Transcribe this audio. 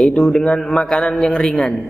Itu dengan makanan yang ringan.